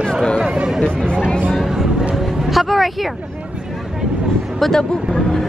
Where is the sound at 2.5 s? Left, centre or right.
Centre.